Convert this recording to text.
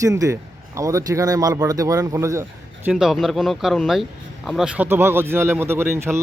চিনতে আমাদের ঠিকানায় মাল পাঠাতে পারেন, কোনো চিন্তা ভাবনার কোনো কারণ নাই। আমরা শতভাগ অরিজিনালের মতো করে ইনশাল্লাহ।